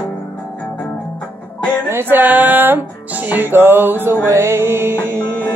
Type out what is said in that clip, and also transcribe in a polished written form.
Anytime she goes away.